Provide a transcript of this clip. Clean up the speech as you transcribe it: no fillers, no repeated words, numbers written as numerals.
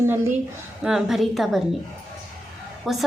ಬರೀತಾ ಬನ್ನಿ. ಹೊಸ.